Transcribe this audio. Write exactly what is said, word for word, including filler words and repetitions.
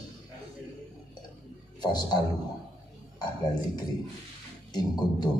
Fas'alu ahla dzikri in kuntum.